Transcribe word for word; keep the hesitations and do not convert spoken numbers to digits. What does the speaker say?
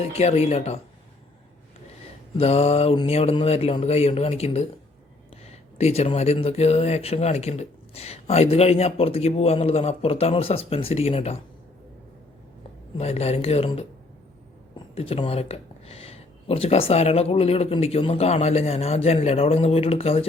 എനിക്കറിയില്ല കേട്ടോ. ഇതാ ഉണ്ണി അവിടെ നിന്ന് വരലോണ്ട് കൈ കൊണ്ട് കാണിക്കുന്നുണ്ട്. ടീച്ചർമാർ എന്തൊക്കെയോ ആക്ഷൻ കാണിക്കുന്നുണ്ട്. ആ ഇത് കഴിഞ്ഞ് അപ്പുറത്തേക്ക് പോകാന്നുള്ളതാണ്. അപ്പുറത്താണ് ഒരു സസ്പെൻസ് ഇരിക്കുന്നത് കേട്ടോ. ഇതാ എല്ലാവരും കയറുന്നുണ്ട് ടീച്ചർമാരൊക്കെ. കുറച്ച് കസാരകളൊക്കെ ഉള്ളിൽ കിടക്കുന്നുണ്ട്. എനിക്കൊന്നും കാണാനില്ല. ഞാൻ ആ ജനലയുടെ അവിടെ നിന്ന് പോയിട്ട് എടുക്കാന്ന്.